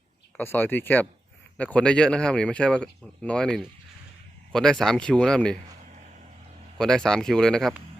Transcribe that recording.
เข้าซอยที่แคบและคนได้เยอะนะครับนี่ไม่ใช่ว่าน้อยนี่ คนได้3คิวนะครับนี่ คนได้3คิวเลยนะครับ